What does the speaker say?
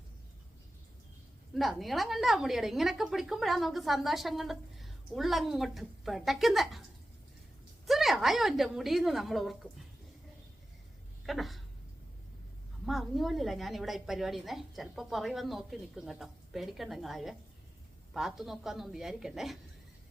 ഉണ്ടോ നീളം കണ്ടാ മുടിയുടെ? ഇങ്ങനൊക്കെ പിടിക്കുമ്പോഴാണ് നമുക്ക് സന്തോഷം കൊണ്ട് ഉള്ളങ്ങോട്ട് പെടയ്ക്കുന്നെ. ഇത്ര ആയോ എന്റെ മുടിയെന്ന് നമ്മൾ ഓർക്കും. കണ്ടോ, അമ്മ അറിഞ്ഞ പോലെയല്ല ഞാൻ ഇവിടെ ഈ പരിപാടിന്നേ. ചിലപ്പോ പുറകെ വന്ന് നോക്കി നിൽക്കും കേട്ടോ, പേടിക്കണ്ട നിങ്ങളായേ, പാത്തു നോക്കാന്നൊന്നും വിചാരിക്കണ്ടേ.